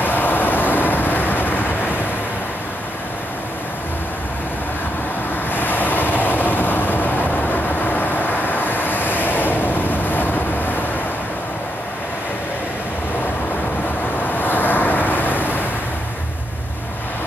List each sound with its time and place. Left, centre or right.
0.0 s vehicle: left
5.5 s vehicle: left
14.2 s vehicle: left